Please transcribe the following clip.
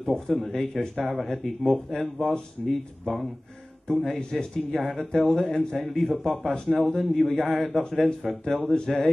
Tochten, reed juist daar waar het niet mocht en was niet bang. Toen hij 16 jaren telde en zijn lieve papa snel de nieuwe jaardagswens vertelde, zei.